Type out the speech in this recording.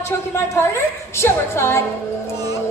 Choking my partner? Show her, Clyde.